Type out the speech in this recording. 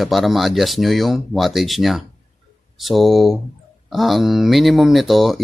Para ma-adjust nyo yung wattage niya. So, ang minimum nito.